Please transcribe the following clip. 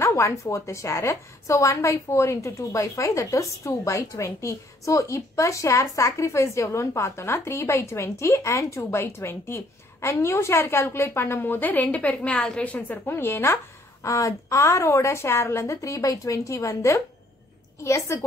1/4 share. So 1/4 into 2/5, that is 2/20. So இப்போ share sacrificed எவ்வளோன்னு பார்த்தோம்னா 3/20 and 2/20. And new share calculate பண்ணும்போது ரெண்டு பேருக்குமே ஆல்ட்ரேஷன்ஸ் இருக்கும். ஏன்னா ஆரோட ஷேர்ல இருந்து 3/20 வந்து எஸ்.